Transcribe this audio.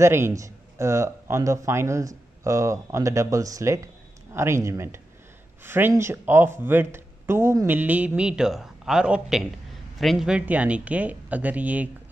Range on the final on the double slit arrangement. Fringe of width 2 millimeter are obtained. Fringe width यानी कि अगर ये